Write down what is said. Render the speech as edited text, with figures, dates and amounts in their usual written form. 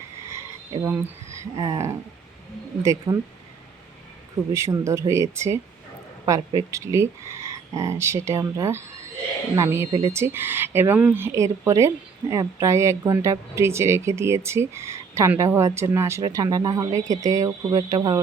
এবং দেখুন খুবই সুন্দর হয়েছে, পারফেক্টলি। সেটা আমরা নামিয়ে ফেলেছি এবং এরপরে প্রায় 1 ঘন্টা ফ্রিজে রেখে দিয়েছি ঠান্ডা হওয়ার জন্য। আসলে ঠান্ডা না হলে খেতেও খুব একটা ভালো।